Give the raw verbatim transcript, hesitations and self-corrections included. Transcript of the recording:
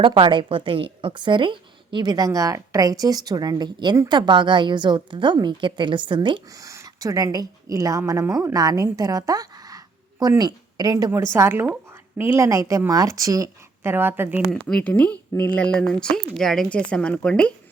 పాడైపోతాయి. ఒకసారి ఈ విధంగా ట్రై చేసి చూడండి, ఎంత బాగా యూజ్ అవుతుందో మీకే తెలుస్తుంది. చూడండి, ఇలా మనము నానిన తర్వాత కొన్ని రెండు మూడు సార్లు నీళ్ళనైతే మార్చి తర్వాత దీన్ని వీటిని నీళ్ళల్లో నుంచి జాడించేసామనుకోండి.